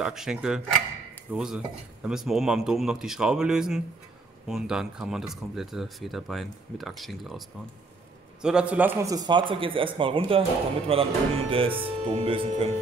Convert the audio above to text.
Achsschenkel lose. Da müssen wir oben am Dom noch die Schraube lösen und dann kann man das komplette Federbein mit Achsschenkel ausbauen. So, dazu lassen wir uns das Fahrzeug jetzt erstmal runter, damit wir dann oben das Dom lösen können.